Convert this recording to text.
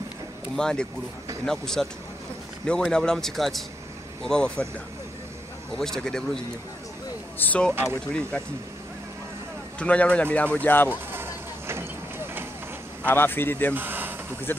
Ku Mande eggulo ennaku 3, naye oba olina bulamu kikaki oba wafa dda, oba okitegedde bulungi nnyo. So awe tuli kati tunoonya bunoonya mirambo gyabo abafiiriddemu tukize.